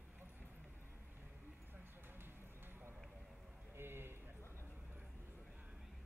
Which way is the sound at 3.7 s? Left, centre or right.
Right.